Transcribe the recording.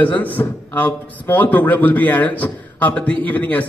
Presence. A small program will be arranged after the evening.